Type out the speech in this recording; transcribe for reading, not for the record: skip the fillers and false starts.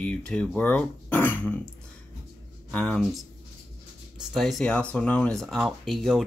YouTube world. I'm Stacy, also known as Altego